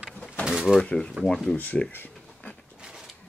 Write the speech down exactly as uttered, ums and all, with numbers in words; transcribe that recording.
verses one through six.